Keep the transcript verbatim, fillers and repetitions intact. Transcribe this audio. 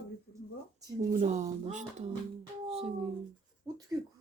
우리 부른 거야? 어머나, 멋있다. 선생님. 어떻게.